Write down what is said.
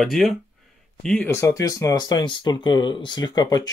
Воде. И, соответственно, останется только слегка.